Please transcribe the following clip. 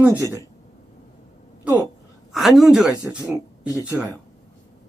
죄들, 또 안 죽는 죄가 있어요. 이게 죄가요.